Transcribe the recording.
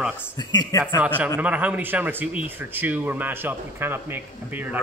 Shamrocks. That's not shamrock. No matter how many shamrocks you eat or chew or mash up, you cannot make a beer that.